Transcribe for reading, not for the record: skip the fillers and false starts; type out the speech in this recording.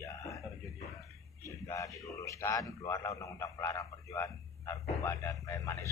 Perjudian. Sehingga diluluskan, keluarlah Undang-Undang Pelarang Perjudian Narkoba dan Premanisme.